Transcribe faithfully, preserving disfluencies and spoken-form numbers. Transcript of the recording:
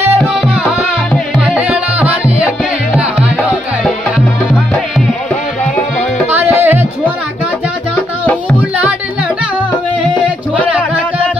रुमाल, मनेड़ा लेके रहायो गड़िया। अरे छोरा का चाचा ताऊ लाड लड़ावे, छोरा का चाचा।